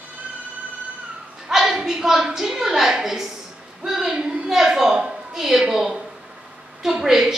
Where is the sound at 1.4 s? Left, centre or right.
Centre.